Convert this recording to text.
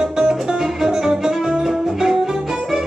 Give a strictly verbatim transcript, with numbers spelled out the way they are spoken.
(no speech)